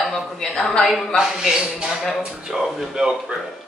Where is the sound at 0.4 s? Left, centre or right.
Centre.